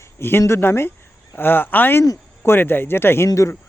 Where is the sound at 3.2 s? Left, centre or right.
Left.